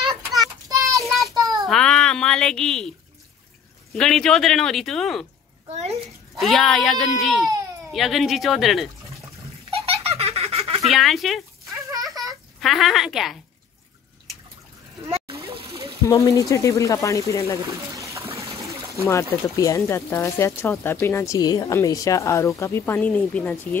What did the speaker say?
हाँ मालेगी गणी चौधरण हो रही तू। या गंजी, या गंजी चौधरण। प्रियांश हाँ हाँ हाँ क्या है? मम्मी नीचे टेबल का पानी पीने लग रही। मारते तो पिया नहीं जाता, वैसे अच्छा होता है, पीना चाहिए हमेशा। आरओ का भी पानी नहीं पीना चाहिए।